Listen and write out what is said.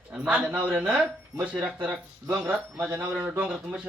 आणि माझ्या नवऱ्यानं म्हशी राखता राख डोंगरात, माझ्या नवऱ्यानं डोंगरात म्हशी.